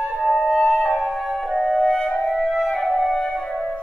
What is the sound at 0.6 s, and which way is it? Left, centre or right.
Music, centre.